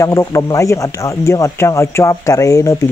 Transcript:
ង់រកតម្លៃយើងអត់ចង់ឲ្យជាប់ការ៉េនៅពី។